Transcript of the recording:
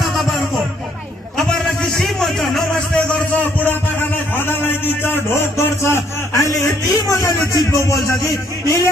तपाईँहरूलाई किसिम भन्छ, नमस्ते गर्छ, बुढापाकालाई खदा लगाइदिन्छ, ढोक गर्छ। अहिले यति मजाले चिप्लो बोल्छ कि।